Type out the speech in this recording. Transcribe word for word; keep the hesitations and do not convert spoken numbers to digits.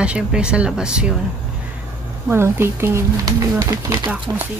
Siyempre sa labas yun. Walang titingin. Hindi makikita kung sino.